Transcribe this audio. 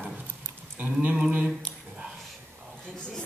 نمونه، ببخشید.